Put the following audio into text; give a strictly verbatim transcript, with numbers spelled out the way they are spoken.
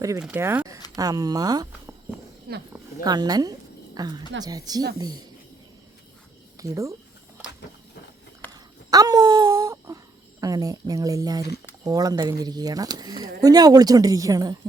ഒരു മിനിറ്റ്. അമ്മ, കണ്ണൻ, ആ ചാച്ചി, ദേ കിടു, അമ്മോ. അങ്ങനെ ഞങ്ങളെല്ലാവരും കോളം തികഞ്ഞിരിക്കുകയാണ്. കുഞ്ഞാവ് കുളിച്ചുകൊണ്ടിരിക്കുകയാണ്.